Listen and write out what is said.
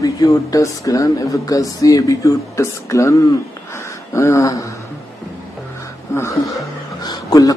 Clan, Efficacy Clan. Con la.